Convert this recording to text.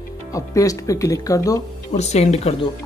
अब पेस्ट पे क्लिक कर दो और सेंड कर दो।